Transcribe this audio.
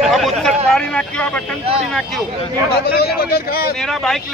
આ બુસ્ટર ફાડી નાખ્યું, આ બટન તોડી નાખ્યું. મેરા બાઇક.